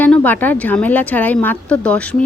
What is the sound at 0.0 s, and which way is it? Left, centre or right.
A woman's voice, centre.